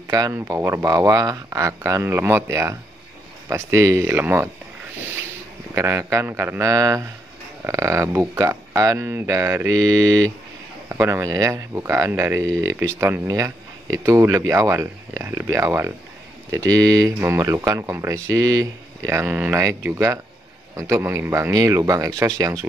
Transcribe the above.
Power bawah akan lemot ya, pasti lemot. Karena bukaan dari apa namanya ya, bukaan dari piston ini ya, itu lebih awal ya, lebih awal. Jadi memerlukan kompresi yang naik juga untuk mengimbangi lubang exhaust yang